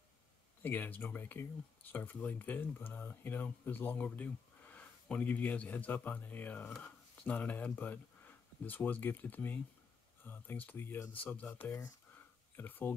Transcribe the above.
Hey guys, Noremac here. Sorry for the late vid, but you know, this is long overdue. I want to give you guys a heads up on a, it's not an ad, but this was gifted to me, thanks to the subs out there. Got a full